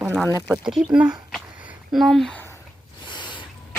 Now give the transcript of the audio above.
Вона не потрібна нам.